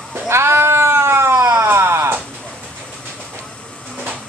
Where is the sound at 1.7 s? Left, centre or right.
Right.